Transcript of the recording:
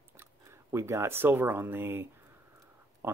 We've got silver on the